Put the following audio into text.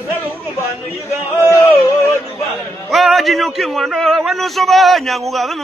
O jinyu ki nwano wanu soba nyangu ga.